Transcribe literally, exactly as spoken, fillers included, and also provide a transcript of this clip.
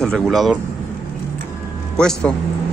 El regulador puesto.